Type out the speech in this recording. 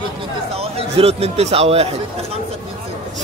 0291.